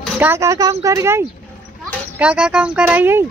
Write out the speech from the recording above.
का का काम कर गई? का का काम कराई है?